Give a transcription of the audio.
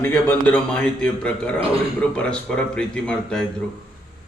ನನಗೆ ಬಂದಿರೋ ಮಾಹಿತಿಯ ಪ್ರಕಾರ ಅವರಿಬ್ಬರು ಪರಸ್ಪರ ಪ್ರೀತಿ ಮಾಡ್ತಾ ಇದ್ರು.